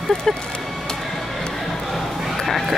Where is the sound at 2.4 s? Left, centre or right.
Centre.